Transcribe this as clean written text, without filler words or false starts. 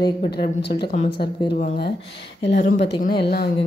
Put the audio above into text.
Break விட்டுரு அப்படின்னு சொல்லிட்டு கமல் சார் போயிடுவாங்க. எல்லோரும் பார்த்திங்கன்னா எல்லாம் அவங்க.